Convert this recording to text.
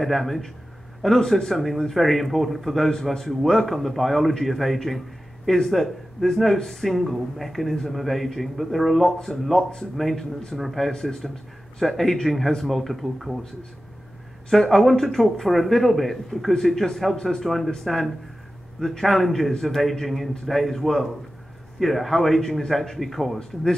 Damage. And also something that's very important for those of us who work on the biology of aging is that there's no single mechanism of aging, but there are lots and lots of maintenance and repair systems. So aging has multiple causes. So I want to talk for a little bit because it just helps us to understand the challenges of aging in today's world, you know, how aging is actually caused. And this